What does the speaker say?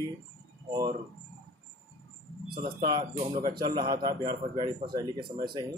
और सदस्यता जो हम लोग का चल रहा था Bihar first Bihari first rally के समय से ही।